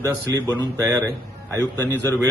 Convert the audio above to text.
Slip बनवून तयार आहे. आयुक्तांनी जर वेळ